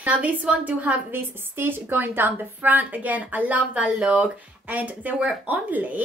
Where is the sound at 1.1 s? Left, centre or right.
Right.